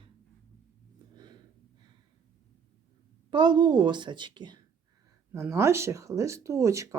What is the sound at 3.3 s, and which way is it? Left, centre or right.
Speech, centre.